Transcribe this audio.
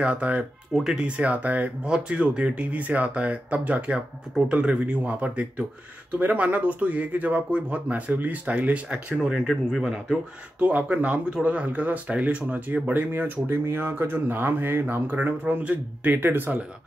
आता है, OTT से आता है, बहुत चीज़ें होती है, TV से आता है, तब जाके आप टोटल रेवेन्यू वहाँ पर देखते हो। तो मेरा मानना दोस्तों ये है कि जब आप कोई बहुत massively stylish action oriented movie बनाते हो तो आपका नाम भी थोड़ा सा हल्का सा स्टाइलिश होना चाहिए। बड़े मियाँ छोटे मियाँ का जो नाम है, नामकरण है, वो थोड़ा मुझे डेटेड सा लगा।